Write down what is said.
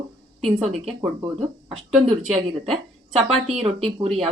ತಿನ್ಸೋದಕ್ಕೆ ಕೊಡ್ಬೋದು, ಅಷ್ಟೊಂದು ರುಚಿಯಾಗಿರುತ್ತೆ. ಚಪಾತಿ, ರೊಟ್ಟಿ, ಪೂರಿ.